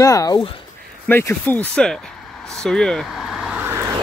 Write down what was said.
Now, make a full set. So yeah.